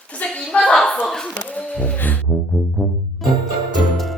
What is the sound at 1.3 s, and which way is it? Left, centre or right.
Speech, left.